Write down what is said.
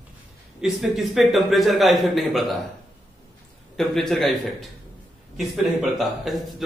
इसमें किस पे टेम्परेचर का इफेक्ट नहीं पड़ता है? टेम्परेचर का इफेक्ट किस पे नहीं पड़ता है?